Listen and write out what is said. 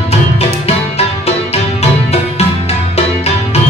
(no speech)